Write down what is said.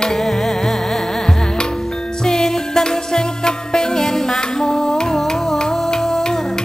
Sinten sing kepengin makmur?